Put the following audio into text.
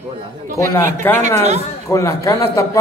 Con las canas tapadas.